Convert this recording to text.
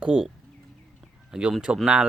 คู่ ยมชมหน้า